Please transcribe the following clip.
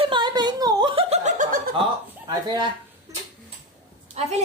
買俾我。好，艾飛咧。阿飛。